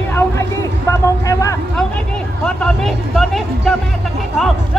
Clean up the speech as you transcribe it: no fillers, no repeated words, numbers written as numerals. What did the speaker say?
เอาไงดีประมงเทวะเอาไงดีพอตอนนี้เจ้าแม่ตะเคียนทอง